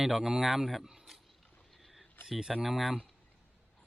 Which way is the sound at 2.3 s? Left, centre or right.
Centre.